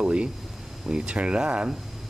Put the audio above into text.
When you turn it on,